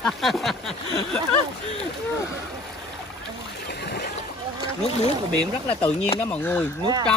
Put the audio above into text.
Nước muối của biển rất là tự nhiên đó mọi người, nước trong.